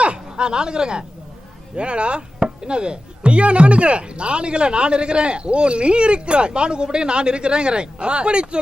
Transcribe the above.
நான் இருக்கிறேங்க. ஏனடா? என்னது? நீயா நானுக்கிற? நானுங்கள நான் இருக்கிறேன். ஓ, நீ இருக்கிறாய். பானு கூப்பிட்டு நான் இருக்கிறேங்கிறேன். அப்படி.